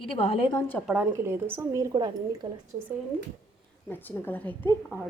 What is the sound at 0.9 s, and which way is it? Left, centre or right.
A woman's voice, centre.